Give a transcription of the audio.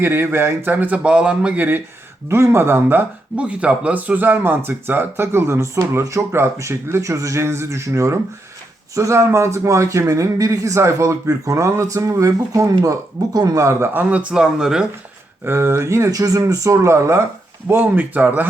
Gereği veya internete bağlanma gereği duymadan da bu kitapla sözel mantıkta takıldığınız soruları çok rahat bir şekilde çözeceğinizi düşünüyorum. Sözel Mantık Muhakeme'nin 1-2 sayfalık bir konu anlatımı ve bu konularda anlatılanları yine çözümlü sorularla bol miktarda.